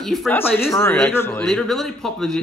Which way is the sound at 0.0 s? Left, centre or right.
Centre.